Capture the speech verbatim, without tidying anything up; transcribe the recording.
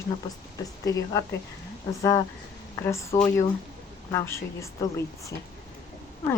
Можна поспостерігати за красою нашої столиці. Ну.